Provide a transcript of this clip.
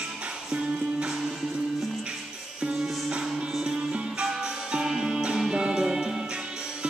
(no speech)